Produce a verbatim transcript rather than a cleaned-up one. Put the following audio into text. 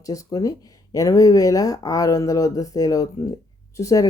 చేసుకొని ఎనభై వేల ఆరు వందల వద్ద సేల్ అవుతుంది. చూసారు.